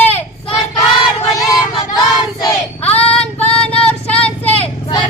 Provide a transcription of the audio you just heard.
सरकार बने मतदान से. आन बान और शान से.